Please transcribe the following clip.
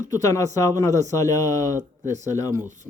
Tutan ashabına da salat ve selam olsun.